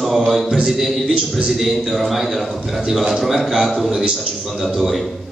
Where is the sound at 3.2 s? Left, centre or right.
Centre.